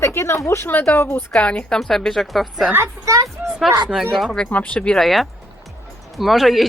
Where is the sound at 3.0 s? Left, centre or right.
Right.